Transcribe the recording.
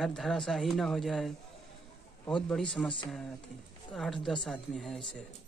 धराशाही न हो जाए, बहुत बड़ी समस्या आती है। 8-10 आदमी है ऐसे।